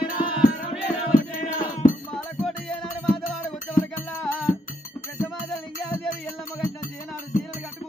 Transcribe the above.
బాలకోట ఏనాడు మాధవాడ వచ్చేవరకల్లా పెద్ద మాత లింగాదేవి ఎల్లమ్మ కట్టిన ఏనాడు చీరలు కట్టుకు.